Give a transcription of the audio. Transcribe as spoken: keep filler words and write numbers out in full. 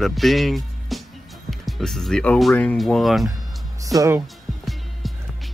Up being. This is the O-ring one. So.